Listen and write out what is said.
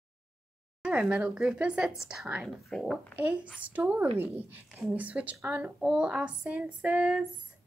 Hello, middle groupers. It's time for a story. Can we switch on all our senses?